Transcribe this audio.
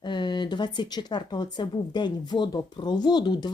24-го це був день водопроводу.